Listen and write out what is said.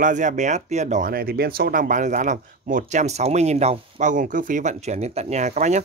Laser bé tia đỏ này thì bên shop đang bán giá là 160.000 đồng, bao gồm cước phí vận chuyển đến tận nhà các bác nhé.